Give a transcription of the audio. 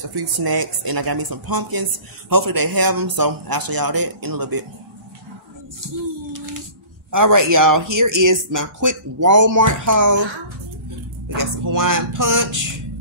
A few snacks, and I got me some pumpkins. Hopefully they have them, so I'll show y'all that in a little bit. All right, y'all, here is my quick Walmart haul. We got some Hawaiian Punch.